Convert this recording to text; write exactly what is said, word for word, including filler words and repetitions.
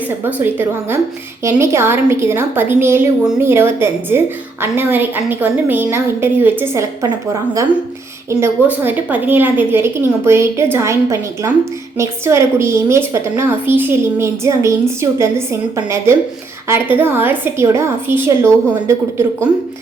ஸ்டெப்பாக சொல்லி தருவாங்க. என்றைக்கு ஆரம்பிக்குதுன்னா பதினேழு ஒன்று இருபத்தஞ்சு அன்ன வரை. அன்னைக்கு வந்து மெயினாக இன்டர்வியூ வச்சு செலக்ட் பண்ண போகிறாங்க. இந்த கோர்ஸ் வந்துட்டு பதினேழாம் தேதி வரைக்கும் நீங்கள் போயிட்டு ஜாயின் பண்ணிக்கலாம். நெக்ஸ்ட் வரக்கூடிய இமேஜ் பார்த்தோம்னா அஃபீஷியல் இமேஜ், அங்கே இன்ஸ்டியூட்லேருந்து சென்ட் பண்ணது. அடுத்தது ஆர்செட்டியோட அஃபீஷியல் லோகோ வந்து கொடுத்துருக்கோம்.